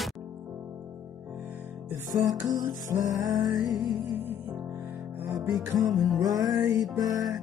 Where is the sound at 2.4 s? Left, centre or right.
Right.